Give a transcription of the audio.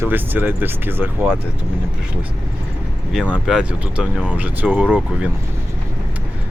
Почались ці рейдерські захвати, то мені прийшлось. Він опять, тут в нього вже цього року він.